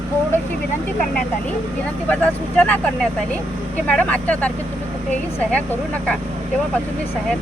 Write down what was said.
थोडीशी विनंती करण्यात आली, विनंतीबद्दल सूचना करण्यात आली की मॅडम, आजच्या तारखेत तुम्ही कुठेही सह्या करू नका. तेव्हापासून मी सह्या.